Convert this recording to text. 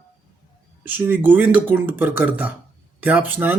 શ્રી ગોવિંદ કુંડ પર કરતા. ત્યાં આપ સ્નાન.